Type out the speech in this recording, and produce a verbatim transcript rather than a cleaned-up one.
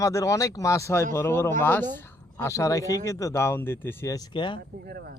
আমাদের অনেক মাছ হয়, বড় বড় মাছ। আশা রেখেই কিন্তু দাউন দিতেছি আজকে।